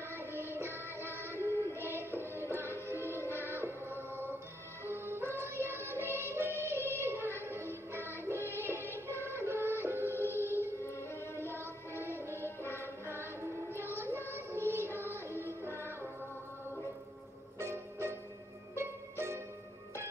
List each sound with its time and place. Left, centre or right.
0.1 s music: right
3.4 s music: right
9.2 s synthetic singing: right
9.8 s music: right
10.6 s music: left
11.4 s music: right
12.8 s child singing: right
17.6 s music: right